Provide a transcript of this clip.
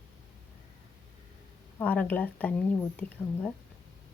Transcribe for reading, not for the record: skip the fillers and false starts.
அரை கிளாஸ் தண்ணி ஊற்றிக்கோங்க.